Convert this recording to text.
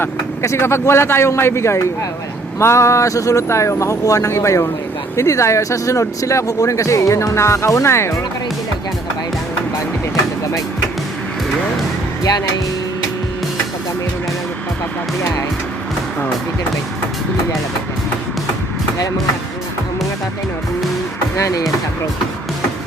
Kasi kapag wala tayong maibigay, Ah, wala. Masusulot tayo, makukuha ng iba yon. Oo, iba. Hindi tayo, sa susunod, sila kukunin kasi yun ang nakakauna eh. Pero nakaready lang siya, nasa bahay lang ang bandi pinagkagamay. Yan ay pagka mayroon na lang magpapabiyahe, Peter Bay, inilalabas yan. Dahil ang mga tatay no, kung nanay yan sa abroad.